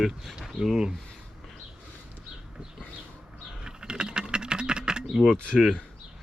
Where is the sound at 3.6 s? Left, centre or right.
Right.